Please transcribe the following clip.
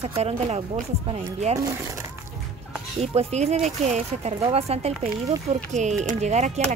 Sacaron de las bolsas para enviarme. Y pues fíjense de que se tardó bastante el pedido porque en llegar aquí a la